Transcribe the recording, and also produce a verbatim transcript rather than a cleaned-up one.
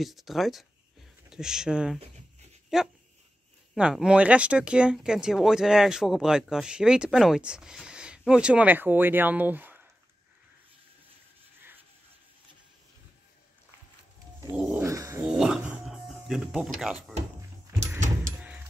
Ziet het eruit. Dus uh, ja. Nou, mooi reststukje. Kent hier ooit weer ergens voor gebruiken als je weet het maar nooit. Nooit zomaar weggooien die handel. Oh, oh. Ja, de poppenkast.